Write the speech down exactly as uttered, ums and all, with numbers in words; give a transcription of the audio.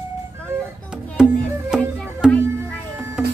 កូននៅទូចញ៉ៃវាតែចេះវាយផ្លេ។